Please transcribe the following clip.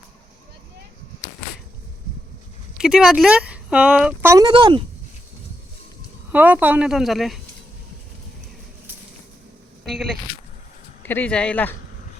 किती वाजले? 1:45. हो, 1:45 झाले. निघले घरी जायला.